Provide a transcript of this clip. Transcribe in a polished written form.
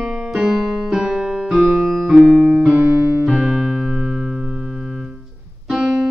(no speech)